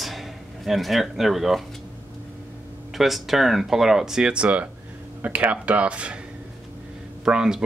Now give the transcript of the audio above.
And here, there we go. Twist, turn, pull it out. See, it's a capped off bronze.